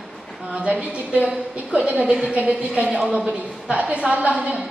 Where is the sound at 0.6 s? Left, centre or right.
Right.